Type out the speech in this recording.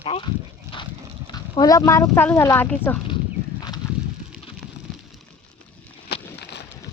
काय होलब मारूक चालू झालो आगीचो.